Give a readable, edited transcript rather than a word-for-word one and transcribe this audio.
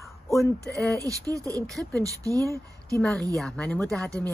Und ich spielte im Krippenspiel die Maria. Meine Mutter hatte mir